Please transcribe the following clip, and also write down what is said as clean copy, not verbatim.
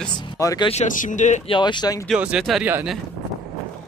Arkadaşlar şimdi yavaştan gidiyoruz, yeter yani.